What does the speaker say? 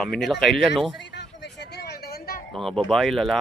Kami nila kailian, no? Mga babae, lalaki.